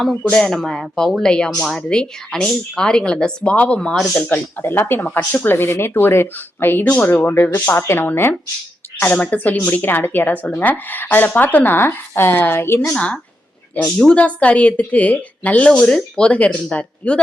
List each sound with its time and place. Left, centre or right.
0.0 s speech: centre
0.3 s speech: centre
4.6 s speech: left
9.1 s speech: left
12.9 s speech: centre